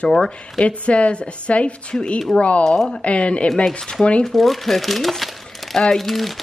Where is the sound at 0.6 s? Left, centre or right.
Left.